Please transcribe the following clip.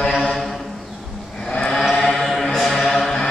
อะระหะ